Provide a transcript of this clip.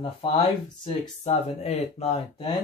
5 6 7 8 9 10.